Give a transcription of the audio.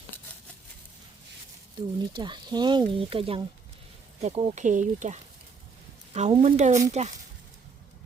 ดูนี่จ้ะแห้งอย่างนี้ก็ยัง แต่ก็โอเคอยู่จ้ะ เอาเหมือนเดิมจ้ะ